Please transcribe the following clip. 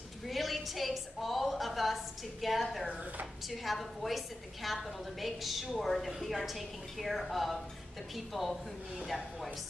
It really takes all of us together to have a voice at the Capitol to make sure that we are taking care of the people who need that voice.